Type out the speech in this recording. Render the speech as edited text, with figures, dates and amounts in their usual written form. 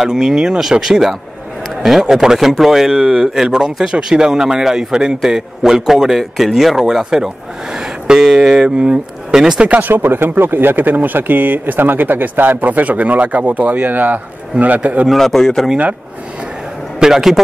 Aluminio no se oxida, ¿eh? O por ejemplo el bronce se oxida de una manera diferente, o el cobre, que el hierro o el acero. En este caso, por ejemplo, ya que tenemos aquí esta maqueta que está en proceso, que no la acabo todavía, no la he podido terminar, pero aquí